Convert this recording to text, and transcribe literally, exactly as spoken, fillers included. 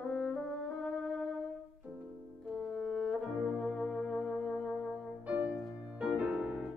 (no speech)